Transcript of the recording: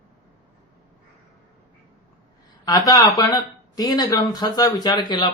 आता आपण तीन ग्रंथाचा विचार केला.